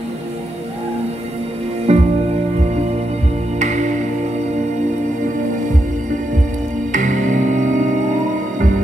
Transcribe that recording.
(no speech)